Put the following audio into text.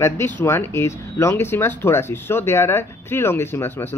And this one is longissimus thoracis. So there are three longissimus muscle.